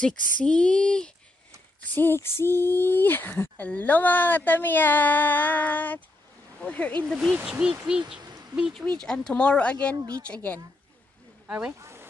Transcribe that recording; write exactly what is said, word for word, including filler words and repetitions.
Sexy! Sexy! Hello mga katamiyat! We're in the beach, beach, beach, beach, beach. And tomorrow again, beach again. Are we?